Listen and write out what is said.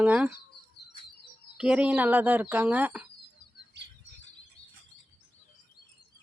கீரையும் நல்லா தான் இருக்காங்க.